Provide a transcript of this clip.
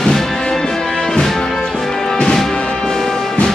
(no speech)